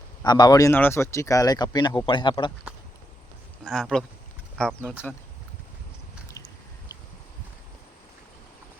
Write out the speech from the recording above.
આ બાવળીનો અળસ વચ્ચે કાલે કાપી નાખવું પડે આપણે. આ આપણો આપનો છે.